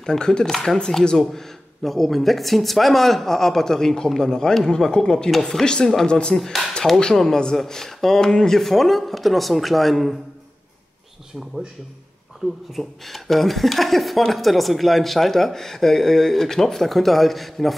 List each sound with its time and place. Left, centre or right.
0.0 s speech: centre
0.7 s speech: centre; by 6.3 s left
6.3 s speech: centre
7.2 s speech: centre
12.4 s speech: centre